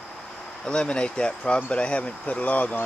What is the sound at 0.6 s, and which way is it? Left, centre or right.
Speech, centre.